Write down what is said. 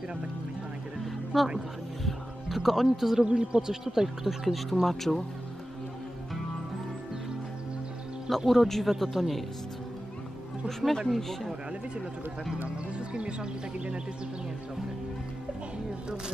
No, tylko oni to zrobili po coś. Tutaj ktoś kiedyś tłumaczył. No urodziwe to nie jest. Uśmiechnij się. Chore, ale wiecie, dlaczego tak wygląda? Bo wszystkie mieszanki takie genetyczne to nie jest dobre. Nie jest dobre.